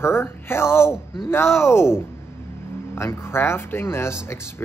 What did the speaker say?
Her? Hell no! I'm crafting this experience.